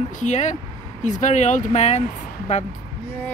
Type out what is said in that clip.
Here, he's very old man, but.